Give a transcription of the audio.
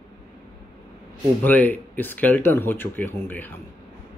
उभरे स्केल्टन हो चुके होंगे हम।